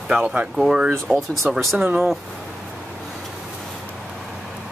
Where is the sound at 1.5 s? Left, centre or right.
Centre.